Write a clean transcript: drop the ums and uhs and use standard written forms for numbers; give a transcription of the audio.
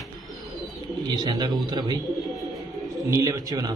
ये सेंधा कबूतर है भाई, नीले बच्चे बना।